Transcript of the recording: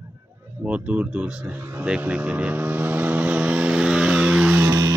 बहुत दूर दूर से देखने के लिए।